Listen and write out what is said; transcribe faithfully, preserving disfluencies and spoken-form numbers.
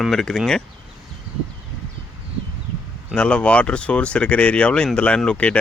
இருக்குதுங்க. நல்ல water source இருக்கிற ஏரியாவில் இந்த லேண்ட் லொக்கேட்.